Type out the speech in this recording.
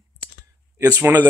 It's one of